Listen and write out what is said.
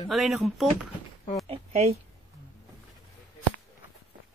Alleen nog een pop. Hey.